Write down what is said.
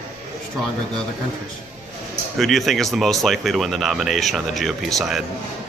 Stronger than other countries. Who do you think is the most likely to win the nomination on the GOP side?